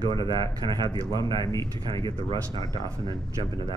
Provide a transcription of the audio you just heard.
Go into that, kind of have the alumni meet to kind of get the rust knocked off, and then jump into that.